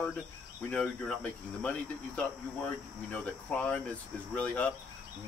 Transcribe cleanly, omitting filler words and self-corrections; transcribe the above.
We know you're not making the money that you thought you were. We know that crime is really up.